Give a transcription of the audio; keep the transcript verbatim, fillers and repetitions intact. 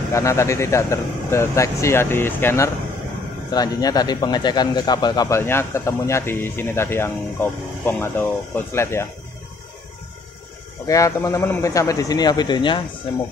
Karena tadi tidak terdeteksi ya di scanner. Selanjutnya tadi pengecekan ke kabel-kabelnya, ketemunya di sini tadi yang kopong atau konslet ya. Oke ya teman-teman, mungkin sampai di sini ya videonya. Semoga